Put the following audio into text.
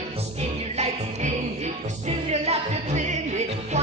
Stimulating in it, stimulate the.